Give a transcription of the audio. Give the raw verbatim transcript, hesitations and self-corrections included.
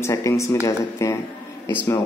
Settings में जा सकते हैं, इसमें।